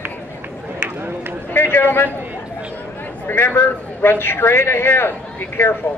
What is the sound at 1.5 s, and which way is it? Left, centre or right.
Speech, left.